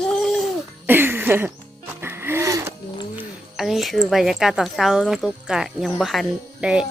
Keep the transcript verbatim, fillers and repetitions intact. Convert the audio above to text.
อันนี้คือบรรยากาศตอนเช้าน้องตุ๊กกะยังบ่ทันได้